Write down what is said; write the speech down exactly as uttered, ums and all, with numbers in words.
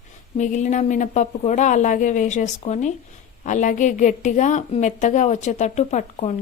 మిగిలిన మినపప్పు కూడా అలాగే వేసేసుకొని అలాగే గట్టిగా మెత్తగా వచ్చేటట్టు పట్టుకోండి.